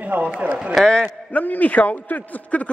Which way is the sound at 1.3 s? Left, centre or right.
Left.